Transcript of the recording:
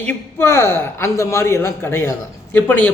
இப்போ அந்த மாதிரி எல்லாம் கிடையாது. இப்போ நீங்கள்